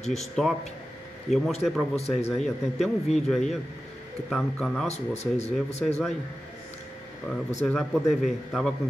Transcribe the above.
De stop. E eu mostrei para vocês aí, ó, tem um vídeo aí que tá no canal, se vocês verem, vocês vão poder ver. Tava com